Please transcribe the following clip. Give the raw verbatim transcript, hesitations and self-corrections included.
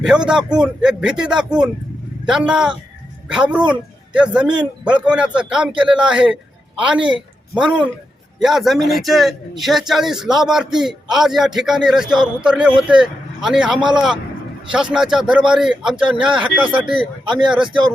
भेव दाखवून, एक भीती दाखवून, त्यांना घाबरून ते जमीन बळकवण्याचं काम केलेलं आहे. आणि म्हणून या जमिनीचे शेहेचाळीस लाभार्थी आज या ठिकाणी रस्त्यावर उतरले होते आणि आम्हाला शासनाच्या दरबारी आमच्या न्याय हक्कासाठी आम्ही या रस्त्यावर.